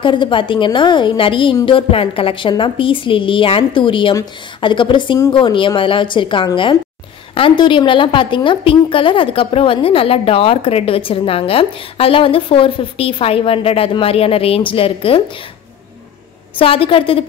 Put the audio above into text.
பார்க்குறது பார்த்தீங்கன்னா நிறைய indoor plant collection தான். Peace lily, anthurium, அதுக்கப்புறம் சிங்கோனியம் அதெல்லாம் வச்சுருக்காங்க. ஆந்தூரியம்லலாம் பார்த்தீங்கன்னா பிங்க் கலர், அதுக்கப்புறம் வந்து நல்லா டார்க் ரெட் வச்சுருந்தாங்க. அதெல்லாம் வந்து 450, 500 அது மாதிரியான ரேஞ்சில் இருக்குது. ஸோ அதுக்கு அடுத்தது.